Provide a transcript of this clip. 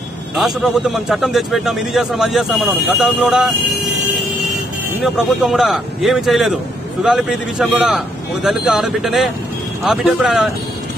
రాష్ట్ర ప్రభుత్వం మనం చట్టం తెచ్చిపెట్టినాం, ఇది చేస్తాం అది చేస్తాం అన్నారు. గతంలో కూడా ఇన్ని ప్రభుత్వం కూడా ఏమి చేయలేదు. సుగాలి ప్రీతి విషయం కూడా ఒక దళిత ఆడబిడ్డనే, ఆ బిడ్డ కూడా.